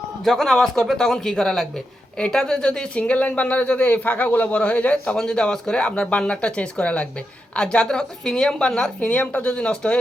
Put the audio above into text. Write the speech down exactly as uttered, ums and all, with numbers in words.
যখন আওয়াজ করবে তখন কি করা লাগবে? এটাতে যদি সিঙ্গেল লাইন বার্নারে যদি এই ফাঁকাগুলো বড় হয়ে যায়, তখন যদি আওয়াজ করে আপনার বার্নারটা চেঞ্জ করা লাগবে। আর যাদের হয়তো প্রিমিয়াম বার্নার, প্রিমিয়ামটা যদি নষ্ট হয়ে